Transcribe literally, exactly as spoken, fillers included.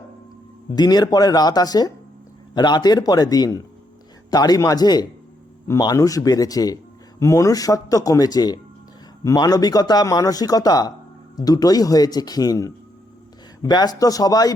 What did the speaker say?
দিনের পরে রাত আসে, রাতের পরে দিন, তারই মাঝে মানুষ বেড়েছে, মনুষ্যত্ব কমেছে, মানবিকতা মানসিকতা দুটোই হয়েছে ক্ষীণ। ব্যস্ত সবাই।